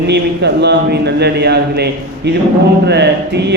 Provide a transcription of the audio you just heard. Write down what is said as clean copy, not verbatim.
கண்ணியமிக்க அல்லாஹுவின் நல்லடியார்களே, இது போன்ற தீய